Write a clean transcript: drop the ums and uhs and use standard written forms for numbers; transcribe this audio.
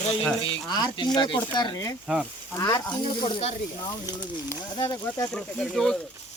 6 ತಿಂಗಳು ಕೊಡ್ತಾರ್ರಿ. 6 ತಿಂಗಳು ಕೊಡ್ತಾರ್ರಿ. ನಾವು ಹೇಳುದಿಲ್ಲ. ಅದ ಗೊತ್ತಾತ್ರಿ.